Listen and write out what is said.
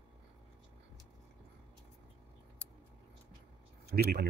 And these will be